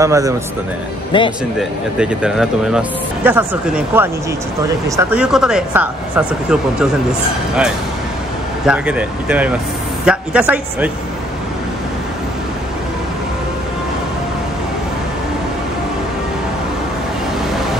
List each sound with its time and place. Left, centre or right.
0.0 s speech: centre
1.1 s a man's voice: centre
1.6 s speech: centre
8.6 s speech: centre